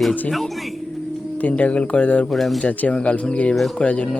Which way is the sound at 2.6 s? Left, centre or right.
Left.